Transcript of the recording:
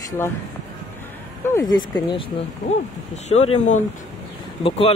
Шла. Ну, здесь, конечно, о, еще ремонт. Буквально.